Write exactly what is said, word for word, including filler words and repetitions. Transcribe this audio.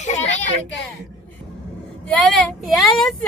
சிறையா இருக்க. ஏலே ஏலே.